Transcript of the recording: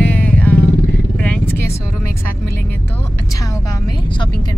Brands के showroom एक साथ मिलेंगे तो अच्छा होगा हमें शॉपिंग करने।